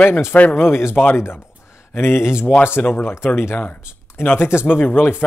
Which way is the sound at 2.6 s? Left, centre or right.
Left.